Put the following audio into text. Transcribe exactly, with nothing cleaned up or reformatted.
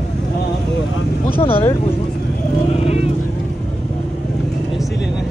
पूछो ना, रेट पूछो।